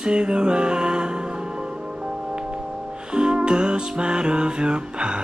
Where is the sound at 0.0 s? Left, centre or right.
Right.